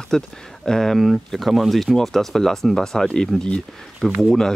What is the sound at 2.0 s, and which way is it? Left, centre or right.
Speech, centre.